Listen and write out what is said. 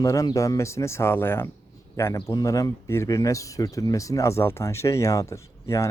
Bunların dönmesini sağlayan, yani bunların birbirine sürtünmesini azaltan şey yağdır. Yani.